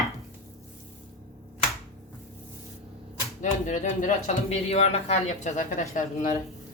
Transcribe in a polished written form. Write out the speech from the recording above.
Döndüre döndüre açalım. Bir yuvarlak hal yapacağız arkadaşlar bunları.